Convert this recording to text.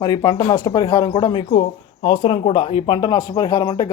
మరి ఈ పంట నష్టపరిహారం కూడా మీకు అవసరం కూడా. ఈ పంట నష్టపరిహారం అంటే